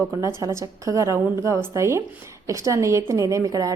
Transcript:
పోకుండా చాలా చక్కగా రౌండ్గా వస్తాయి. ఎక్స్ట్రా నెయ్యి అయితే నేనేమి ఇక్కడ యాడ్